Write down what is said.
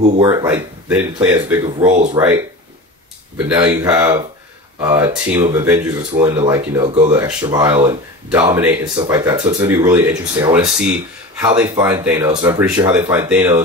Who weren't like, they didn't play as big of roles, right? But now you have a team of Avengers that's willing to, like, you know, go the extra mile and dominate and stuff like that. So it's going to be really interesting. I want to see how they find Thanos, and I'm pretty sure how they find Thanos.